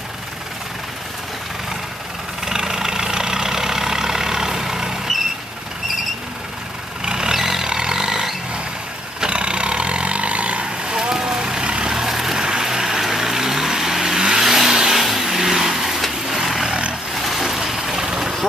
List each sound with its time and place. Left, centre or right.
2.4 s vehicle: centre
7.1 s vehicle: centre
7.4 s a sound: centre
9.2 s vehicle: right
16.4 s a sound: centre
17.1 s vehicle: centre